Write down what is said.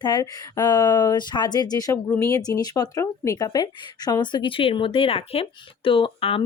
সাজের যেসব গ্রুমিংয়ের জিনিসপত্র, মেকআপের সমস্ত কিছু এর মধ্যেই রাখে। তো আমি।